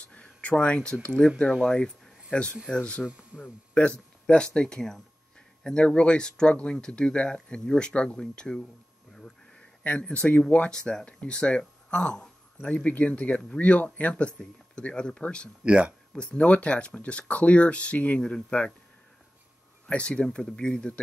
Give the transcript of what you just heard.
trying to live their life as best they can. And they're really struggling to do that, and you're struggling too, whatever. And so you watch that, and you say, oh, now you begin to get real empathy for the other person. Yeah. With no attachment, just clear seeing that, in fact, I see them for the beauty that they